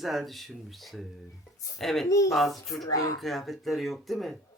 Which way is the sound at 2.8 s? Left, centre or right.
Left.